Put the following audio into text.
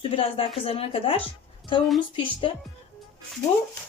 Biraz daha kızarana kadar tavuğumuz pişti. Bu